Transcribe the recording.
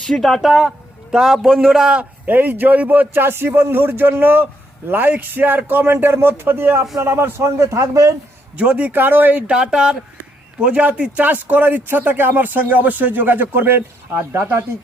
Data. তা বন্ধুরা, এই জৈব চাষি বন্ধুর জন্য লাইক, শেয়ার, কমেন্টের মধ্য দিয়ে আপনারা আমার সঙ্গে থাকবেন। যদি কারো এই ডাটার প্রজাতি চাষ করার ইচ্ছা থাকে, আমার সঙ্গে অবশ্যই যোগাযোগ করবেন। আর ডাটাটি